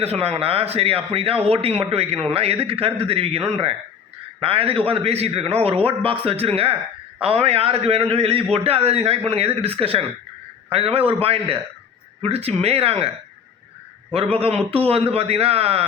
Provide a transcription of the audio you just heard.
என்ன சொன்னாங்கன்னா, சரி அப்படின்னா ஓட்டிங் மட்டும் வைக்கணும்னா எதுக்கு கருத்து தெரிவிக்கணுன்றேன். நான் எதுக்கு உட்காந்து பேசிகிட்டு இருக்கணும்? ஒரு ஓட் பாக்ஸ் வச்சுருங்க, அவன் யாருக்கு வேணும்னு சொல்லி எழுதி போட்டு அதை நீங்கள் செலக்ட் பண்ணுங்கள், எதுக்கு டிஸ்கஷன் அப்படின்ற மாதிரி ஒரு பாயிண்ட்டு பிடிச்சி மேய்கிறாங்க. ஒரு பக்கம் முத்து வந்து பார்த்தீங்கன்னா.